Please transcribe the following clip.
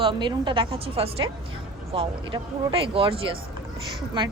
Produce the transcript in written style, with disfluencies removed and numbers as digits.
মেরুনটা দেখাচ্ছি ফার্স্টে। ওয়াও, এটা পুরোটাই গর্জিয়াস, মানে।